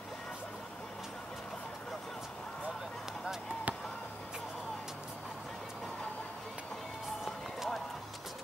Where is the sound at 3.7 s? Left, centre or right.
Right.